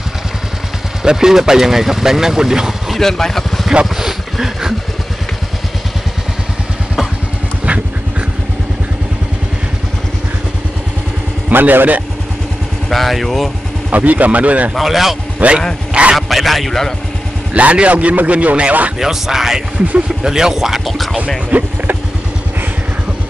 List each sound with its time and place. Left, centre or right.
1.0 s speech: centre
3.0 s speech: centre
3.8 s a sound: centre
11.5 s speech: right
12.9 s a man's voice: centre
13.8 s a man's voice: right
14.8 s a man's voice: centre
15.3 s speech: right
16.2 s a man's voice: centre
17.6 s a man's voice: right
18.9 s speech: centre
21.5 s a sound: right